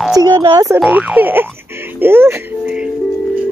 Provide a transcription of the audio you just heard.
Jiga asa ihi.